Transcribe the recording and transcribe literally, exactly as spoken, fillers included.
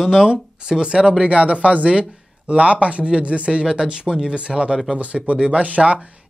Ou não, se você era obrigado a fazer, lá a partir do dia dezesseis vai estar disponível esse relatório para você poder baixar.